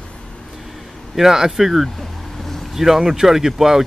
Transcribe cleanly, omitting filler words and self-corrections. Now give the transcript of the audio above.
You know, I figured, you know, I'm going to try to get by with